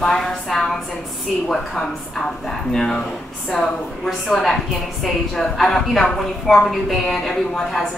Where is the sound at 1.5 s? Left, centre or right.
Centre.